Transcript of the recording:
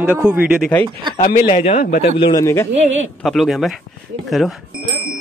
का खूब वीडियो दिखाई। अब मैं ले जा बता बुलाने का, तो आप लोग यहाँ पे करो।